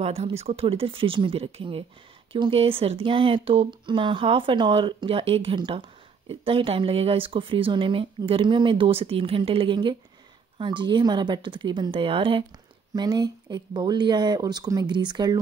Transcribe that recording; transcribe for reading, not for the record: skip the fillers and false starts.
बाद हम इसको थोड़ी देर फ्रिज में भी रखेंगे, क्योंकि सर्दियां हैं तो half an hour या 1 घंटा इतना ही टाइम लगेगा इसको फ्रीज़ होने में। गर्मियों में 2 से 3 घंटे लगेंगे। हाँ जी, ये हमारा बैटर तकरीबन तैयार है। मैंने एक बाउल लिया है और उसको मैं ग्रीस कर लूँ।